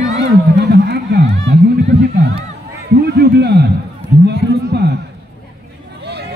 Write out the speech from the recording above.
Menambah angka bagi Universitas 17-24.